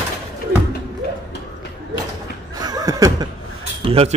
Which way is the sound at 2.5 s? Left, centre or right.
Centre.